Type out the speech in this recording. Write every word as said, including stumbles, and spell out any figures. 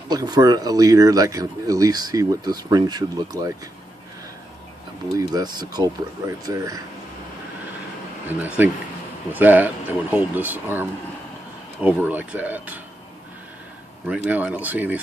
Looking for a leader that can at least see what the spring should look like. I believe that's the culprit right there. And I think with that, it would hold this arm over like that. Right now, I don't see anything.